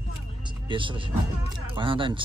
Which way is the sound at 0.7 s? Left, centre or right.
Centre.